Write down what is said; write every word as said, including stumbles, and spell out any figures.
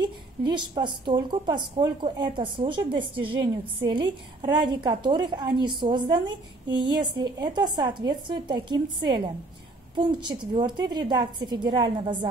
Лишь постольку, поскольку это служит достижению целей, ради которых они созданы, и если это соответствует таким целям. Пункт четвёртый в редакции Федерального закона.